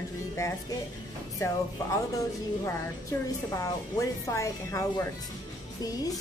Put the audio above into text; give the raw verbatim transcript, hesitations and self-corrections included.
Laundry basket. So for all of those of you who are curious about what it's like and how it works, please.